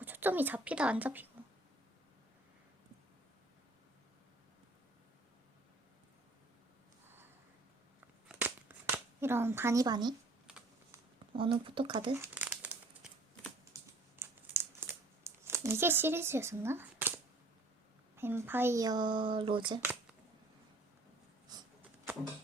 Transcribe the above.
초점이 잡히다 안 잡히고. 이런 바니바니 원우 포토카드. 이게 시리즈였었나? 뱀파이어 로즈.